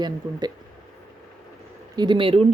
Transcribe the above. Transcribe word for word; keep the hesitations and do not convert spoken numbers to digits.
అనుకుంటే. ఇది మెరూన్.